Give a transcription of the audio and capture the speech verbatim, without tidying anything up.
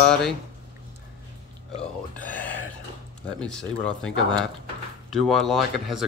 Oh, Dad. Let me see what I think of that. Do I like it? Has a